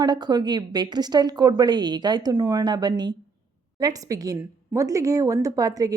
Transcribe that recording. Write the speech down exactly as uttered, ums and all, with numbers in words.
ಮಾಡೋಕ್ಕೆ ಹೋಗಿ ಬೇಕ್ರಿ ಸ್ಟೈಲ್ ಕೋಡ್ಬಳೆ ಹೇಗಾಯಿತು ನೋಡೋಣ ಬನ್ನಿ. Let's begin. ಮೊದಲಿಗೆ ಒಂದು ಪಾತ್ರೆಗೆ.